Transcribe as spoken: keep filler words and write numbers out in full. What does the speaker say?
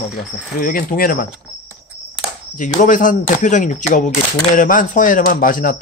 어디 갔어? 그리고 여긴 동헤르만. 이제 유럽에 산 대표적인 육지거북이 동헤르만, 서헤르만, 마지나.